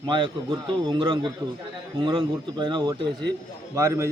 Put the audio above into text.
మా యొక్క గుర్తు ఉంగరం గుర్తు. ఉంగరం గుర్తు పైన ఓటేసి భారీ.